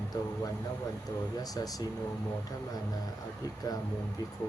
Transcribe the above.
Vaṇṇavanto yasassino, modamānā abhikkāmuṃ bhikkhūnaṃ.